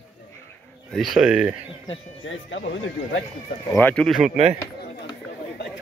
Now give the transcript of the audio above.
É isso aí. Vai tudo junto, né?